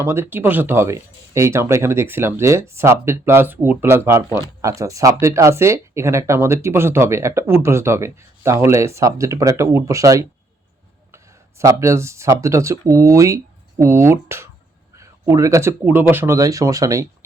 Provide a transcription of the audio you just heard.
আমাদের কি বসাতে হবে? এই যে আমরা এখানে দেখছিলাম যে subject plus would plus verb one। আচ্ছা, সাবজেক্ট আছে এখানে একটা, আমাদের কি বসাতে হবে? একটা উড বসাতে হবে। তাহলে সাবজেক্টের পরে একটা উড বসাই। সাবজেক্ট হচ্ছে we would, উডের কাছে কুডও বসানো যায়, সমস্যা নেই।